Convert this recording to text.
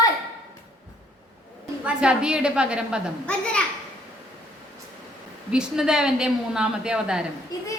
ചതിയുടെ പകരം പദം. വിഷ്ണുദേവന്റെ മൂന്നാമത്തെ അവതാരം.